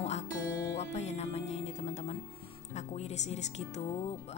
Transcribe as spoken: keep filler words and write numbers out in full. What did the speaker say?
Aku apa ya namanya ini teman-teman, aku iris-iris gitu.